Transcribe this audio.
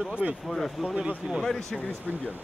Быть, вполне возможно. Товарищи корреспонденты.